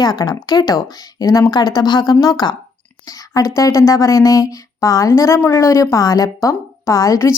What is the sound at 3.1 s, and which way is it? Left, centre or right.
Speech, left.